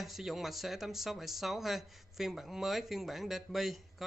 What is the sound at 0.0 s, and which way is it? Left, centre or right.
Speech, centre.